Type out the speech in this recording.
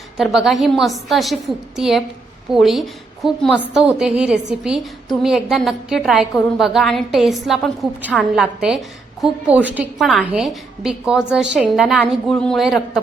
तर बघा, ही मस्त अशी फुगती आहे पोळी, खूप मस्त होते ही रेसिपी. तुम्ही एकदा नक्की ट्राय करून बघा आणि टेस्टला पण खूप छान लागते, खूप पौष्टिक पण आहे, because शेंगदाणा आणि गुळमुळे रक्त.